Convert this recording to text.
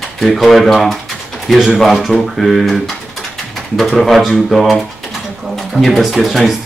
Kolega Jerzy Walczuk doprowadził do niebezpieczeństwa.